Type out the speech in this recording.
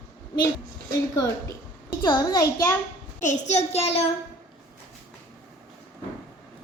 മെഴുക്കുപുരട്ടി. ചോറ് കഴിക്കാം, ടേസ്റ്റ് നോക്കിയാലോ.